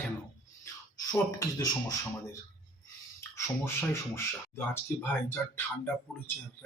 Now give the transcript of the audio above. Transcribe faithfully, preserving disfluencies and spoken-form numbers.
কেন, সব কিছুতে সমস্যা আমাদের, সমস্যাই সমস্যা। তো আজকে ভাই যা ঠান্ডা পড়েছে।